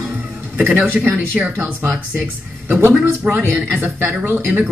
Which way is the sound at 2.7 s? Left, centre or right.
Right.